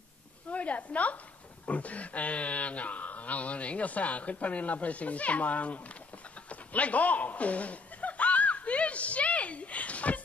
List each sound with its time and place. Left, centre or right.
0.5 s a woman's voice: left
6.5 s chuckle: left